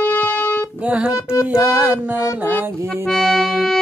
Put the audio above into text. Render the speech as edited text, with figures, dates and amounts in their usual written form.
गहकिया न लागे।